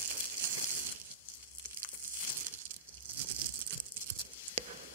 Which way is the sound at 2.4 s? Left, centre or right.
Right.